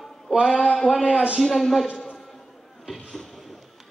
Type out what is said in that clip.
ونياشين المجد.